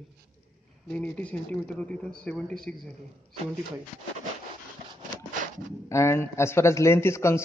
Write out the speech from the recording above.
Length 80 centimetre होती तर 76 झाली, 75. And as far as length is concerned.